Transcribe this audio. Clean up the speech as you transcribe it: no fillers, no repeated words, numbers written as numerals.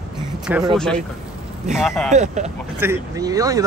Кайфушечка. Ты не видел недавно?